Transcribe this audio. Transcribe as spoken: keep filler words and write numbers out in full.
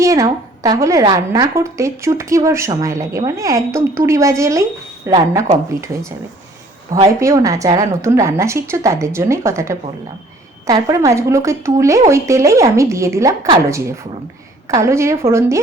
নাও, তাহলে রান্না করতে চুটকিভর সময় লাগে, মানে একদম তুড়ি বাজালেই রান্না কমপ্লিট হয়ে যাবে। ভয় পেও না, যারা নতুন রান্না শিখছো তাদের জন্যই কথাটা বললাম। তারপরে মাছগুলোকে তুলে ওই তেলেই আমি দিয়ে দিলাম কালো জিরে ফোড়ন। কালো জিরে ফোড়ন দিয়ে।